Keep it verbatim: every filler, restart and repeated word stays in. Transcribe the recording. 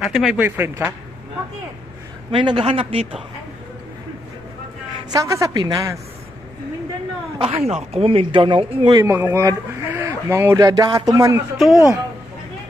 Ate, may boyfriend ka? Bakit? May naghahanap dito. Saan ka sa Pinas? Mindanao. Ay, naku, Mindanao. Uy, mga mga mga dadato man to.